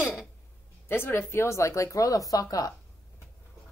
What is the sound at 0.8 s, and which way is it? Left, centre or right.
Speech, left.